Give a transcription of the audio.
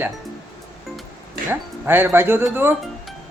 હે ભાઈ બાજુ તો તું.